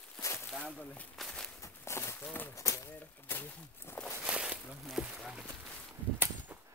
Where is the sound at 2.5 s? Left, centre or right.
Left.